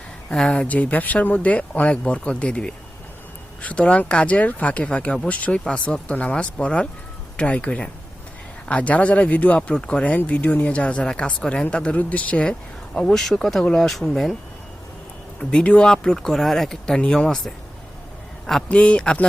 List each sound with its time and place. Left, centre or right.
0.3 s speech: centre
15.5 s speech: centre
18.7 s speech: centre